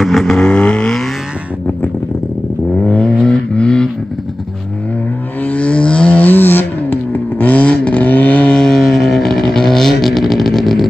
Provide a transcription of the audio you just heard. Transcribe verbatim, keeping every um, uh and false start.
(no speech)